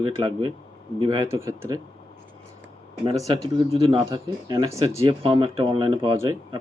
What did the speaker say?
লাগবে বিবাহিত ক্ষেত্রে। ম্যারেজ সার্টিফিকেট যদি না থাকে, annexure J form একটা অনলাইনে পাওয়া যায়।